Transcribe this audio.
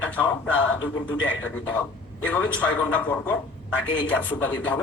খাওয়া, দুপুর 2টা একটা দিতে হবে। এভাবে 6 ঘন্টা পর পর তাকে এই ক্যাপসুলটা দিতে হবে।